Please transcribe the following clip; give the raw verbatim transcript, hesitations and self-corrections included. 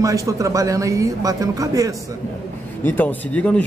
Mas tô trabalhando aí, batendo cabeça. Então, se liga nos